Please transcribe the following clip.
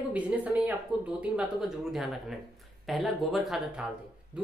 Business में आपको 2-3 बातों का जरूर ध्यान रखना है। पहला, गोबर खाद डाल दें।